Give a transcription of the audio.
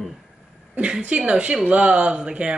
She loves the camera.